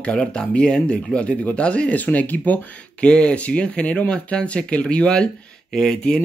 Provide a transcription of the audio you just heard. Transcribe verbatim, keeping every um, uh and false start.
Que hablar también del Club Atlético Talleres. Es un equipo que, si bien generó más chances que el rival, eh, tiene